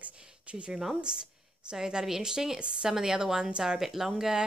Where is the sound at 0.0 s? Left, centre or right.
Right.